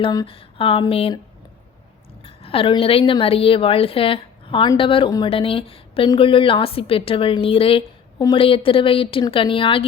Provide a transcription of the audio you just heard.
ஆமேன். அருள் நிறைந்த மரியே வாழ்க. ஆண்டவர் உம்முடனே, பெண்களுள் ஆசி பெற்றவள் நீரே. உம்முடைய திருவயிற்றின் கனியாகிய.